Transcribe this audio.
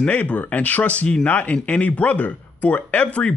neighbor, and trust ye not in any brother. For every